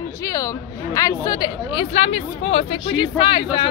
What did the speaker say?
Jail. And so the Islamist force, they criticize.